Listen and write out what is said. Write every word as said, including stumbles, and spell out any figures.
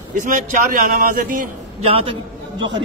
इसमें चार जानमाज़ें थी जहाँ तक जो खरीद।